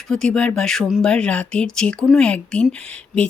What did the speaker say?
বৃহস্পতিবার বা সোমবার রাতের যে কোনো একদিন।